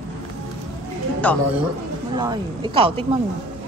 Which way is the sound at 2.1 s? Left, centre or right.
Centre.